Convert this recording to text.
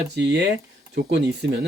가지의 조건이 있으면.